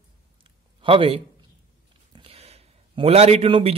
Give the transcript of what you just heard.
હવે મોલારિટીનું બીજું.